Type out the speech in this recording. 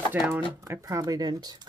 Down. I probably didn't.